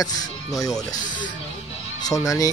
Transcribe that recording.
つのようです。そんなに。